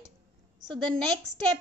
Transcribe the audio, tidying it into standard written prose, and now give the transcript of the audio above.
So the next step